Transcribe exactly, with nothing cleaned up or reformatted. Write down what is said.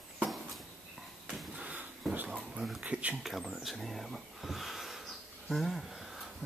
There's a lot of kitchen cabinets in here, but yeah.